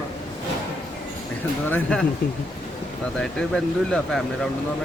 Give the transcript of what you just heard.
എന്താ പറയുക, അതായിട്ട് ബന്ധമില്ല. ഫാമിലി റൗണ്ട് എന്ന് പറഞ്ഞാൽ.